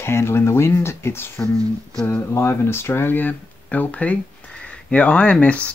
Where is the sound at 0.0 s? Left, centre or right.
Left.